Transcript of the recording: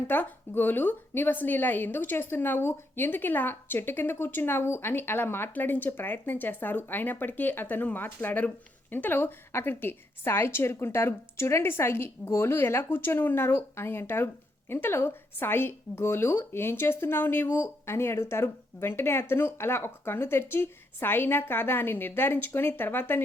గోలు, నీవు అసలు ఇలా ఎందుకు చేస్తున్నావు, ఎందుకు ఇలా చెట్టు కింద కూర్చున్నావు అని అలా మాట్లాడించే ప్రయత్నం చేస్తారు. అయినప్పటికీ అతను మాట్లాడరు. ఇంతలో అక్కడికి సాయి చేరుకుంటారు. చూడండి సాయి, గోలు ఎలా కూర్చొని ఉన్నారో అని అంటారు. ఇంతలో సాయి, గోలు ఏం చేస్తున్నావు నీవు అని అడుగుతారు. వెంటనే అతను అలా ఒక కన్ను తెరిచి సాయినా కాదా అని నిర్ధారించుకొని తర్వాత.